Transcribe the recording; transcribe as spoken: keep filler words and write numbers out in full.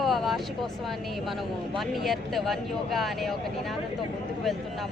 వార్షికోత్సవాన్ని మనము one earth one yoga అనే ఒక నినాదంతో ముందుకు వెళ్తున్నాము.